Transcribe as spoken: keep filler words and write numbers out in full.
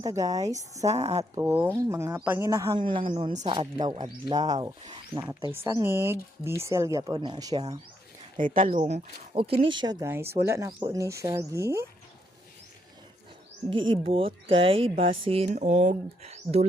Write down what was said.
Ta guys sa atong mga panginahanglanon sa adlaw-adlaw. Naatay sangig, bisel gyapon na siya. Kay talong o kini siya guys, wala na ko ni siya gi giibot kay basin og.